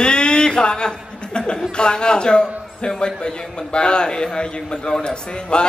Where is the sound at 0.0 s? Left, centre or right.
Left.